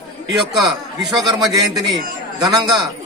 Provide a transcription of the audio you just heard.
ఈ యొక్క విశ్వకర్మ జయంతిని ఘనంగా.